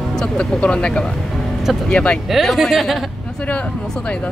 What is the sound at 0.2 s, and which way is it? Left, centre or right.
Speech, left.